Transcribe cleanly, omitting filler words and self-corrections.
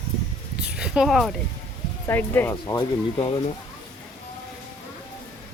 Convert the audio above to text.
সরে সাইড দে। সবাইকে নিতে হবে না।